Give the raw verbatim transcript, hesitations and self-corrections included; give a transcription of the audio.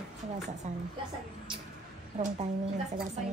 Sagasa sana. Wrong timing. Sagasa.